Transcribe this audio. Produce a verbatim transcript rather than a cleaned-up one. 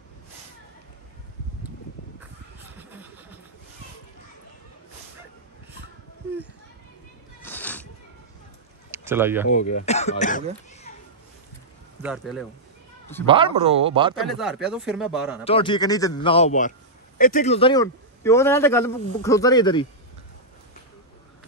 चला गया। हो गया। हो गया। हजार रुपया ले आओ। बाहर मरो, बाहर। पहले हजार रुपया दो, फिर मैं बाहर आना। चलो ठीक है, नहीं तो ना आओ बाहर। इत्थे खलोता नहीं हुन, प्यो दे नाल ते गल खलोता नहीं इधर ही।